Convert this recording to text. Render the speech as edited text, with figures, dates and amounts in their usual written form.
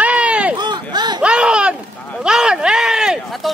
Hei! Bangun! Bangun! Hei! Satu.